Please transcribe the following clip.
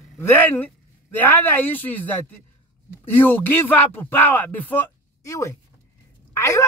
Then the other issue is that you give up power before. Iwe, are you